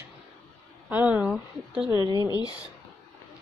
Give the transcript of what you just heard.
I don't know. That's what the name is.